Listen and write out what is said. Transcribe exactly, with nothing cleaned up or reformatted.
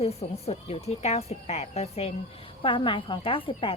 คือสูงสุดอยู่ที่ เก้าสิบแปดเปอร์เซ็นต์ความหมายของ เก้าสิบแปด